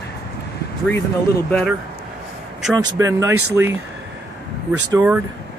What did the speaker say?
Breathing a little better. Trunk's been nicely restored.